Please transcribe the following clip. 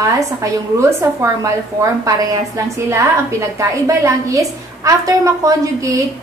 Saka yung rules sa formal form, parehas lang sila. Ang pinagkaiba lang is, after ma-conjugate,